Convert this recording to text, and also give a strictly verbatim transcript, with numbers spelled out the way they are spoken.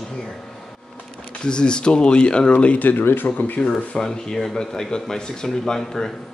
Here. This is totally unrelated retro computer fun here, but I got my six hundred line per